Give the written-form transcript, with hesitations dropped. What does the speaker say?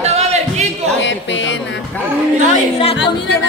Qué pena. No, mira, a mí no me